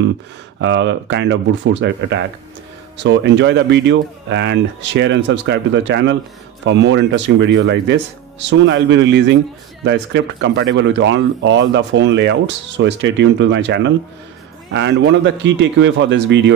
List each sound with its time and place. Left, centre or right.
0.6 s speech: right